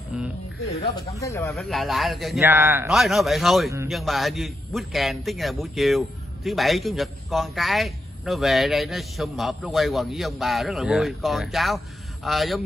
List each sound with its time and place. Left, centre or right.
0.1 s a sound: centre
1.2 s speech: centre
1.5 s a man's voice: centre